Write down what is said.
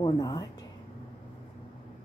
Or not.